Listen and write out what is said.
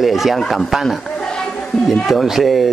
Le decían Campana. Y entonces